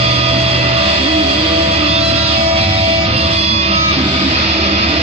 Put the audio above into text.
(no speech)